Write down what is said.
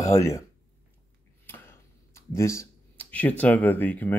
This shits over the